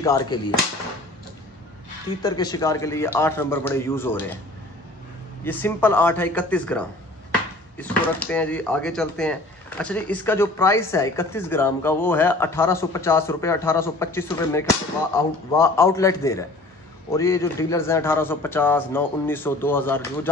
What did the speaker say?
शिकार के लिए, तीतर के शिकार के लिए 8 नंबर बड़े यूज़ हो रहे हैं। ये सिंपल 8 है, 31 ग्राम। इसको रखते हैं जी, आगे चलते हैं। अच्छा जी, इसका जो प्राइस है 31 ग्राम का वो है 1850 रुपये, 1825 रुपये मेरे ख्याल से वह आउटलेट दे रहा है। और ये जो डीलर्स हैं 1850, 9, 1900, 2000, वो।